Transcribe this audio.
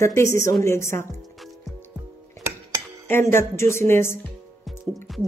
The taste is only exact. And that juiciness.